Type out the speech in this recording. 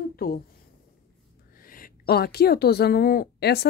Ó, aqui eu tô usando essa.